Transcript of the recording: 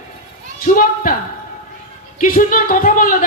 সুবক্তা কি সুন্দর কথা বললো।